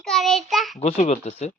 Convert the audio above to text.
করে এটা? গোসল করতেছে।